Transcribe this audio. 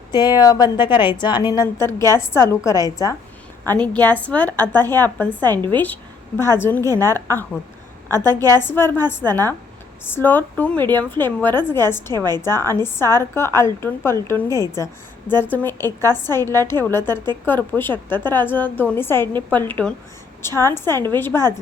ते बंद करायचं आणि नंतर गॅस चालू करायचा आणि गॅसवर आता हे आपण सँडविच भाजून घेणार आहोत. आता गॅसवर भाजताना slow to medium फ्लेमवरच gas ठेवायचा आणि सारखं आलटून पलटून घ्यायचं. जर तुम्ही एकाच साईडला ठेवलं तर ते करपू शकतं, तर आज दोन्ही साईडनी पलटून छान सँडविच भाजले.